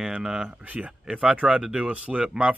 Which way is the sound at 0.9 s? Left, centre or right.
Centre.